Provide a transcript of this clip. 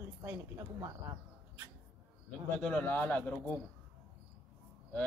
Le sign ke nyako mo araba. Le betelo la ala ke re koko.